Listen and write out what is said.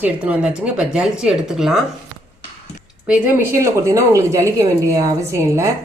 எடுத்துன்னு வந்தாச்சுங்க. இப்போ ஜலிச்சு எடுத்துக்கலாம். இப்போ இதே மிஷினில் கொடுத்தீங்கன்னா உங்களுக்கு ஜலிக்க வேண்டிய அவசியம் இல்லை.